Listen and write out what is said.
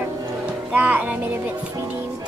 That, and I made it a bit 3D with